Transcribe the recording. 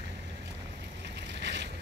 (no speech)